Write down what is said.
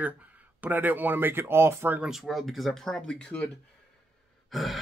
But I didn't want to make it all Fragrance World because I probably could.